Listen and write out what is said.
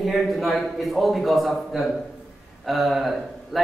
Here tonight, it's all because of them.